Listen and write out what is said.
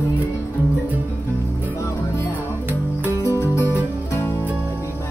If I were a cow, I'd be